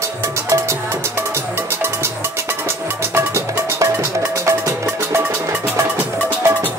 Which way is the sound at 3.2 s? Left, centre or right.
Right.